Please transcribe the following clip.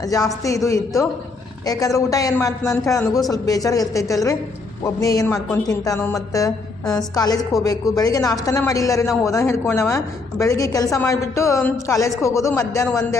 ಜಾಸ್ತಿ ಇದು ಇತ್ತು. ಯಾಕಂದ್ರೆ ಊಟ ಏನು ಮಾಡ್ತಾನೆ ಅಂತ ಹೇಳಿ ನನಗೂ ಸ್ವಲ್ಪ ಬೇಜಾರು ಇರ್ತೈತಲ್ರಿ. ಒಬ್ಬನೇ ಏನು ಮಾಡ್ಕೊಂಡು ತಿಂತಾನೋ. ಮತ್ತು ಕಾಲೇಜ್ಗೆ ಹೋಗಬೇಕು. ಬೆಳಿಗ್ಗೆ ನಾಷ್ಟನೇ ಮಾಡಿಲ್ಲ ರೀ ನಾವು ಹೋದ ಹಿಡ್ಕೊಂಡವ. ಬೆಳಿಗ್ಗೆ ಕೆಲಸ ಮಾಡಿಬಿಟ್ಟು ಕಾಲೇಜ್ಗೆ ಹೋಗೋದು, ಮಧ್ಯಾಹ್ನ 1.